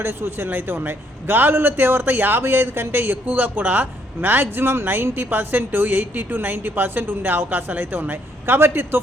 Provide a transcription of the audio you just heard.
సూచనలు అయితే ఉన్నాయి. గాలుల తీవ్రత 55 కంటే ఎక్కువగా కూడా మ్యాక్సిమం 90%, 80 to 90% ఉండే అవకాశాలు అయితే ఉన్నాయి. కాబట్టి